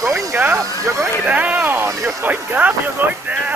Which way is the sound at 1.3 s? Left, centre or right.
Centre.